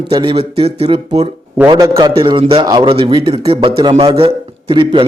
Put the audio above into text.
தெளிவித்து திருப்பூர் ஓடக்காட்டிலிருந்த அவரது வீட்டிற்கு பத்திரமாக திருப்பி.